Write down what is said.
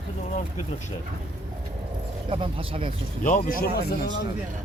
Olarak götür işte. Ya ben paşalıya soktum. Ya bir şey olmaz sen.